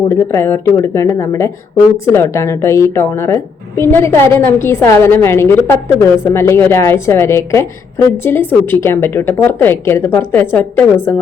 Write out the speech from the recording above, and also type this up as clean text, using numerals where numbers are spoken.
കൂടുതൽ പ്രയോറിറ്റി കൊടുക്കേണ്ടത് നമ്മുടെ റൂട്ട്സിലോട്ടാണ് കേട്ടോ ഈ ടോണർ. പിന്നെ ഒരു കാര്യം, നമുക്ക് ഈ സാധനം വേണമെങ്കിൽ ഒരു 10 ദിവസം അല്ലെങ്കിൽ ഒരാഴ്ച വരെയൊക്കെ ഫ്രിഡ്ജിൽ സൂക്ഷിക്കാൻ പറ്റും കേട്ടോ. പുറത്ത് വെക്കരുത്. പുറത്ത് വെച്ച ഒറ്റ ദിവസം.